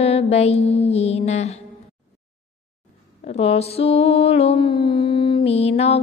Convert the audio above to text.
Bayyinah. Rasulun.